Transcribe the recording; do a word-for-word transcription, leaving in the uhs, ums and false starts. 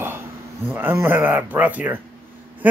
I'm running out of breath here.